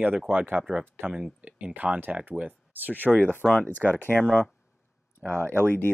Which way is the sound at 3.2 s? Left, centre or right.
Left.